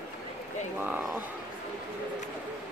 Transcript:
Wow.